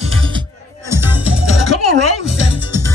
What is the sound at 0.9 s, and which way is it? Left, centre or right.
Music, centre.